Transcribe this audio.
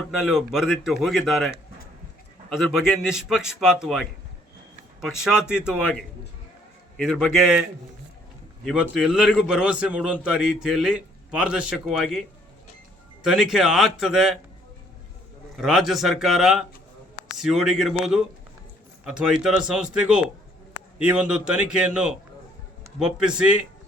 ರಿಪೋರ್ಟ್ನಲ್ಲಿ ಬರೆದಿಟ್ಟು ಹೋಗಿದ್ದಾರೆ. ಅದ್ರ ಬಗ್ಗೆ ನಿಷ್ಪಕ್ಷಪಾತವಾಗಿ, ಪಕ್ಷಾತೀತವಾಗಿ ಇದ್ರ ಬಗ್ಗೆ ಇವತ್ತು ಎಲ್ಲರಿಗೂ ಭರವಸೆ ಮೂಡುವಂಥ ರೀತಿಯಲ್ಲಿ ಪಾರದರ್ಶಕವಾಗಿ ತನಿಖೆ ಆಗ್ತದೆ. ರಾಜ್ಯ ಸರ್ಕಾರ ಸಿಒಡಿಗಿರ್ಬೋದು ಅಥವಾ ಇತರ ಸಂಸ್ಥೆಗೂ ಈ ಒಂದು ತನಿಖೆಯನ್ನು ಒಪ್ಪಿಸಿ.